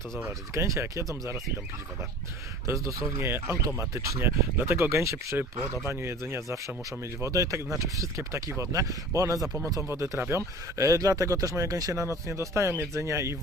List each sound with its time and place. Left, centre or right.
0.5 s speech: right
2.6 s speech: right
9.9 s speech: right